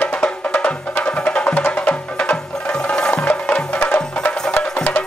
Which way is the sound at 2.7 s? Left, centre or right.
Centre.